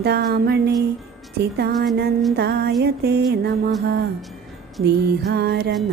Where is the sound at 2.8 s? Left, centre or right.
Right.